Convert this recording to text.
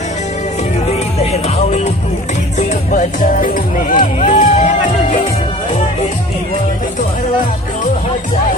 चुनरी लहरावे तू बीच बाजार में।